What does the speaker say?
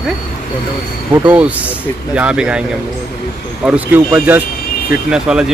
Photos यहाँ पे खाएंगे हम लोग। और उसके ऊपर जस्ट फिटनेस वाला जिम।